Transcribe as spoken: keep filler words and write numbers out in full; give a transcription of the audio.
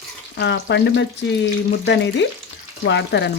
పండుమిర్చి ముద్ద అనేది వాడతారనమాట.